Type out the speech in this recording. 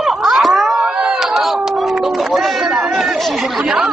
아! 너무.